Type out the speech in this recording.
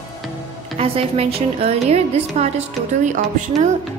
As I've mentioned earlier, this part is totally optional.